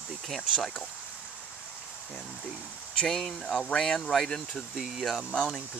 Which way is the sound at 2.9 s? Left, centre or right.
Centre.